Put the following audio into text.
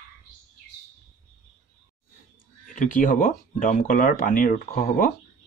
এইটো কি হ'ব? দমকলৰ পানীৰ উৎস হ'ব।